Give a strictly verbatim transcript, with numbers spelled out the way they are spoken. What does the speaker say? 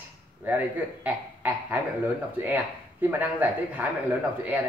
Very good. E, e, há miệng lớn đọc chữ E. Khi mà đang giải thích há miệng lớn đọc chữ E.